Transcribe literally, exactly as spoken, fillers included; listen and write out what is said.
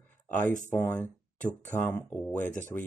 iPhone to come with three.